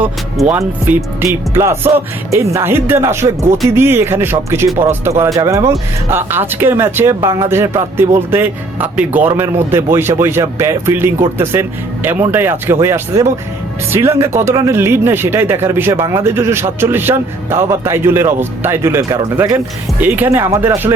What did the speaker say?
150 plus. So এই নাহিদ রানা আসলে গতি দিয়ে এখানে সবকিছুই পরাস্ত করা যাবে না। এবং আজকের ম্যাচে বাংলাদেশের প্রাপ্তি বলতে আপনি গরমের মধ্যে বৈশা বৈশা ফিল্ডিং করতেছেন, এমনটাই আজকে হয়ে আসতেছে। এবং শ্রীলঙ্কা কত রানের লিড নেয় সেটাই দেখার বিষয়। বাংলাদেশ যদি 47 রান, তাও আবার তাইজুলের কারণে। দেখেন এইখানে আমাদের আসলে।